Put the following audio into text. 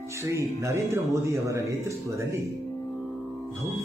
ಶ್ರೀ ನರೇಂದ್ರ ಮೋದಿ ಅವರ ನೇತೃತ್ವದಲ್ಲಿ.